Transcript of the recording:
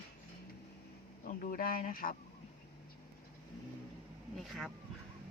ลองดูได้นะครับ นี่ครับ